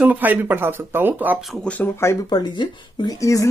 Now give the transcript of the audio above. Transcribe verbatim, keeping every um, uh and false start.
Number five भी पढ़ा सकता हूँ, तो आप इसको question number five भी पढ़ लीजिए, क्योंकि इजिली।